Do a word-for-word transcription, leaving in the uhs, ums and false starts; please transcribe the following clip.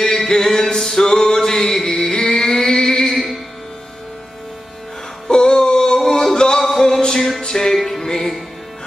Digging so deep. Oh, love, won't you take me?